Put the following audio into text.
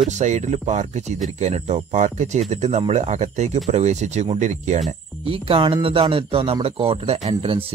ഒരു സൈഡിൽ പാർക്ക് ചെയ്തിരിക്കുകയാണ് കേട്ടോ. പാർക്ക് ചെയ്തിട്ട് നമ്മൾ അകത്തേക്ക് പ്രവേശിച്ചു കൊണ്ടിരിക്കുകയാണ്. ഈ കാണുന്നതാണ് കേട്ടോ നമ്മുടെ കോട്ടയുടെ എൻട്രൻസ്.